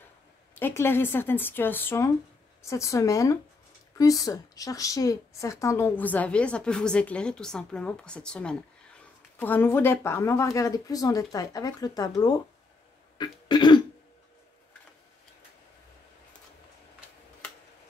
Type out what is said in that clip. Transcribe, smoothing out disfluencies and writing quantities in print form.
Éclairer certaines situations cette semaine, plus chercher certains dons que vous avez, ça peut vous éclairer tout simplement pour cette semaine, pour un nouveau départ. Mais on va regarder plus en détail avec le tableau.